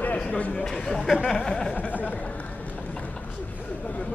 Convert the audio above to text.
後ろにね。